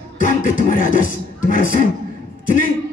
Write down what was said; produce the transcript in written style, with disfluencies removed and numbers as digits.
काम के तुम्हारे आदर्श, तुम्हारा सुन चुने।